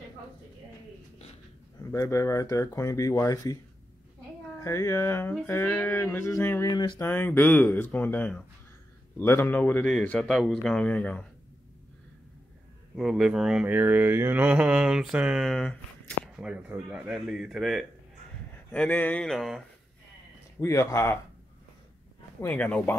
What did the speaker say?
Baby right there, Queen Bee wifey. Hey, y'all. Hey, hey, Mrs. Henry in this thing. Dude, it's going down. Let them know what it is. I thought we was gone, we ain't gone. Little living room area, you know what I'm saying? Like I told y'all, that lead to that. And then, you know, we up high. We ain't got no bomb.